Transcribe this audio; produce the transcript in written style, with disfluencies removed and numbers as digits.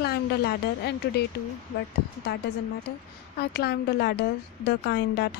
Climbed a ladder, and today too, but that doesn't matter. I climbed a ladder, the kind that